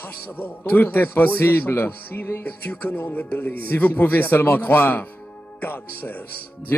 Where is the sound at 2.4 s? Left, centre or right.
Left.